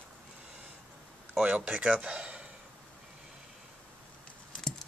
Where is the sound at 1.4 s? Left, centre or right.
Right.